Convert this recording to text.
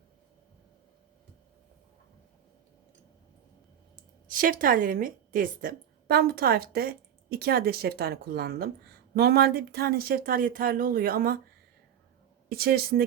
Şeftalilerimi dizdim. Ben bu tarifte 2 adet şeftali kullandım. Normalde bir tane şeftali yeterli oluyor ama içerisinde